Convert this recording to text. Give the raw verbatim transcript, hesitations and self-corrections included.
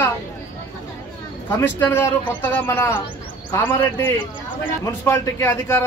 Commissioner గారు కొత్తగా మన కామారెడ్డి మున్సిపాలిటీకి అధికార.